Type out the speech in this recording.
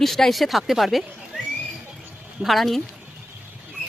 টুরিস্টরা এসে থাকতে পারবে ভাড়া নিয়ে।